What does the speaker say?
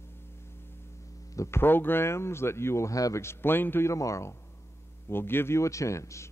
The programs that you will have explained to you tomorrow will give you a chance.